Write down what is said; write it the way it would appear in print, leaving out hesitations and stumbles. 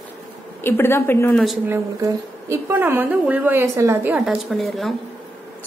இப்படி தான் பின்னணும்னு வச்சுக்கோங்களேன் உங்களுக்கு. இப்போ நம்ம வந்து உள் ஒயர்ஸ் எல்லாத்தையும் அட்டாச் பண்ணிடலாம்.